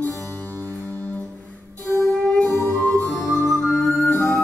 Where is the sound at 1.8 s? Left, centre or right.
Left.